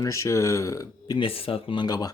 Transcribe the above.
Görünür ki, bir neçə saat bundan qabaq.